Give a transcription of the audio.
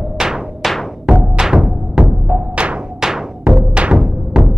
(no speech)